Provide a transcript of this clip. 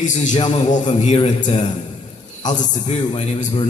Ladies and gentlemen, welcome here at Alta Cebu. My name is Bernard.